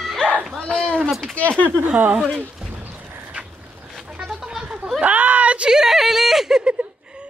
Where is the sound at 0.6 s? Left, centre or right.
Centre.